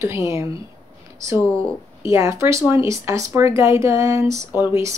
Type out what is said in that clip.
To Him. So, yeah, first one is ask for guidance, always.